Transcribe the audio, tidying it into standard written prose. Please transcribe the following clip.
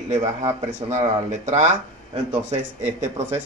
Le vas a presionar a la letra A, entonces este proceso.